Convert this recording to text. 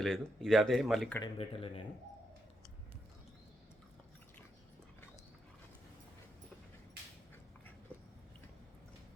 లేదు, ఇది అదే. మళ్ళీ ఇక్కడ ఏం పెట్టలే నేను.